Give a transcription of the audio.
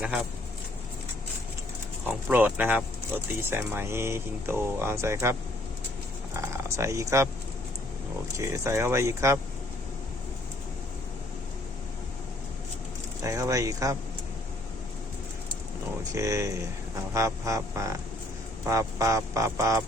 นะครับ ของโปรดนะครับโรตีสายไหมคิงโตเอาใส่ครับ ใส่อีกครับ โอเคใส่เข้าไปอีกครับ ใส่เข้าไปอีกครับ โอเค เอาภาพมา ภาพภาพภาพภาพ